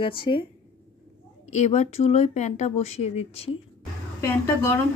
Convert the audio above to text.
গেছে। এবার চুলোয় প্যানটা বসিয়ে দিচ্ছি। প্যানটা গরম।